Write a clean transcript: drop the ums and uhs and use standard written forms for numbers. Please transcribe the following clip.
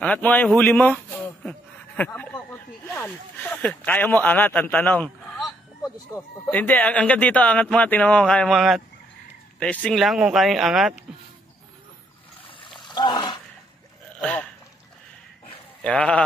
Angat mo nga yung huli mo. Amo ko konti yan. Kaya mo angat, ang tanong. Opo, Diyos ko. Hindi, hanggang dito angat mo nga. Tingnan mo kung kaya mo angat. Testing lang kung kaya angat. Oh. Yeah.